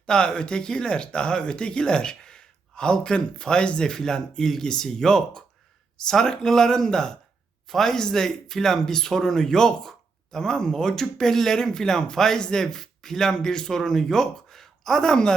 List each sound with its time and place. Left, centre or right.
0.0 s speech: left